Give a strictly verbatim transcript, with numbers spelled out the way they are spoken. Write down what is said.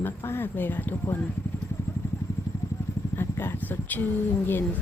มากๆเลยค่ะทุกคน อากาศสดชื่นเย็น